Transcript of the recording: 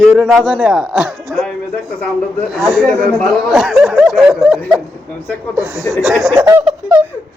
না জানে। না, আমি দেখতেছি আমরা তো ভালো চেক করতেছে।